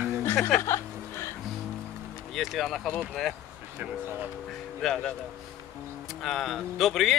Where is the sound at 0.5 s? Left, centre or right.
Left.